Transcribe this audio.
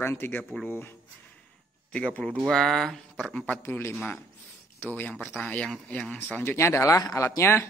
32 per 45. Tuh yang pertama, yang selanjutnya adalah alatnya.